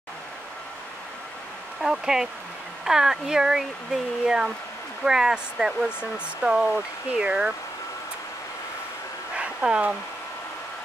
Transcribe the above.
Okay, Yuri, the grass that was installed here,